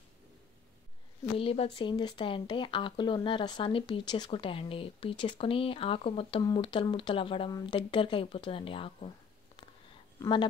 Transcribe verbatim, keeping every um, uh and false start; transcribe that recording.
Milli bugs ఏం చేస్తాయంటే ఆకులో ఉన్న రసాన్ని పీల్చేసుకుంటాయండి. పీల్చేసుకొని ఆకు మొత్తం ముడతలు ముడతలు అవ్వడం, దగ్గరకు అయిపోతుందండి ఆకు. మన.